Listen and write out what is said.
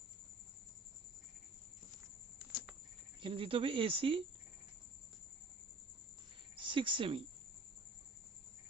এখানে দিতে হবে এসি 6 সেমি।